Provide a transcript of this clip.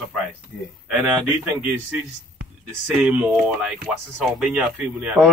Surprised. Yeah. And do you think it's the same or like what's the song? Benya film? Oh.